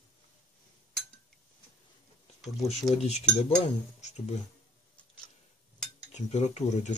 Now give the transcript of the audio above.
Побольше водички добавим, чтобы температура держалась.